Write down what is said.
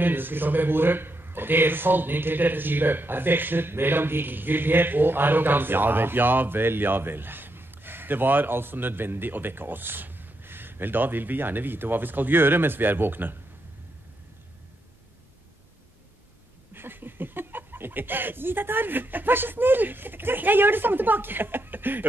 Mennesker som beboere, og deres holdning til dette skipet er vekslet mellom likegyldighet og arroganse. Ja vel, ja vel, ja vel. Det var altså nødvendig å vekke oss. Vel, da vil vi gjerne vite hva vi skal gjøre mens vi er våkne. Gi deg et arv! Vær så snill! Jeg gjør det samme tilbake.